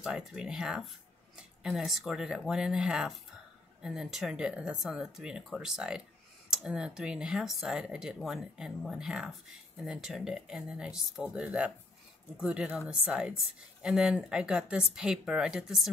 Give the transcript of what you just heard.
By 3 1/2, and I scored it at 1 1/2, and then turned it, and that's on the 3 1/4 side. And then the 3 1/2 side, I did 1 1/2, and then turned it, and then I just folded it up, glued it on the sides. And then I got this paper. I did this in